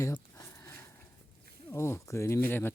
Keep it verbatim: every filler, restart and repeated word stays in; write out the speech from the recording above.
ครับ โอ้คืนนี้ไม่ได้มา